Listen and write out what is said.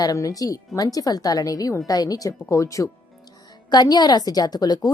నుంచి మంచి ఫలితాలనేవి ఉంటాయని చెప్పుకోవచ్చు. కన్యారాశి జాతకులకు